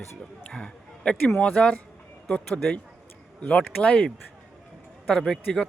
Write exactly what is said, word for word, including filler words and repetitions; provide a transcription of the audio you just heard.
হ্যাঁ, একটি মজার তথ্য দেই। লর্ড ক্লাইভ তার ব্যক্তিগত।